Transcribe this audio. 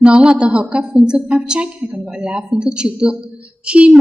Nó là tập hợp các phương thức abstract hay còn gọi là phương thức trừu tượng. Khi